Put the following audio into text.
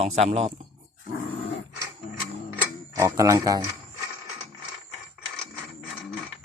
2-3 รอบ ออกกำลังกาย